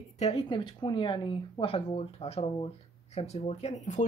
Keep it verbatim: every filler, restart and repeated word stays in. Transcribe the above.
تاعتنا بتكون يعني واحد فولت، عشرة فولت، خمسة فولت، يعني.